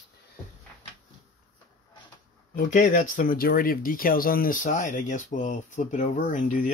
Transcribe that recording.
Okay, that's the majority of decals on this side. I guess we'll flip it over and do the